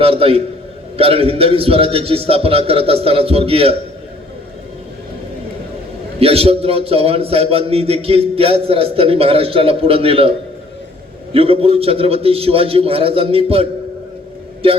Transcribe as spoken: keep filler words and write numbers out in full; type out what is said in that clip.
नाही, कारण हिंदवी स्वराज्याची स्थापना करत असताना स्वर्गीय यशवंतराव चव्हाण साहेबांनी देखील त्याच रस्त्याने महाराष्ट्राला पुढे नेलं. युगपुरुष छत्रपती शिवाजी महाराजांनी पण त्या.